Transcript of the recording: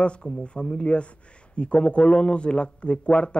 Como familias y como colonos de cuarta.